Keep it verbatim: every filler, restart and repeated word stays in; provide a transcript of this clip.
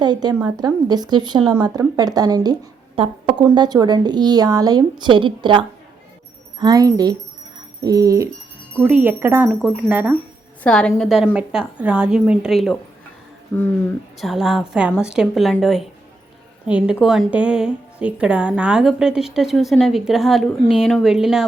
అయితే మాత్రం డిస్క్రిప్షన్లో మాత్రం పెడతానండి, తప్పకుండా చూడండి ఈ ఆలయం చరిత్ర. హాయ్ అండి, ఈ గుడి ఎక్కడ అనుకుంటున్నారా? సారంగధరమెట్ట రాజమండ్రిలో చాలా ఫేమస్ టెంపుల్ అండి. ఎందుకు అంటే ఇక్కడ నాగప్రతిష్ఠ చూసిన విగ్రహాలు నేను వెళ్ళిన.